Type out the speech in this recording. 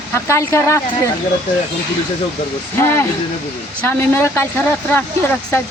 আর কালকে রাত্রে। কালকে রাতে এখন পুলিশ এসে উদ্ধার করছে। হ্যাঁ। এই জন্য বুঝুন। স্বামী মেরে কালকে রাত্রে আটকে রাখছে।